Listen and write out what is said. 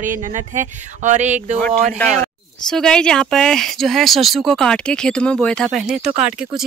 ये ननद है और एक दो और है। सो गाइस यहाँ पर जो है सरसों को काट के खेतों में बोया था पहले, तो काट के कुछ।